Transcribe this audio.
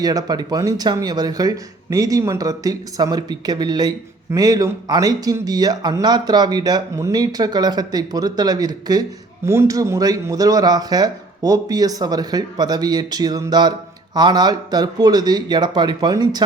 எடப்பாடி பழனிசாமி அவர்கள் நீதிமன்றத்தில் சமர்ப்பிக்கவில்லை. மேலும் அனைத்திந்திய அண்ணா திராவிட முன்னேற்ற கழகத்தை பொறுத்தளவிற்கு 3 முறை முதல்வராக ஓபிஎஸ் அவர்கள் பதவியேற்றிருந்தார். ஆனால் தற்பொழுது எடப்பாடி பழனிசாமி.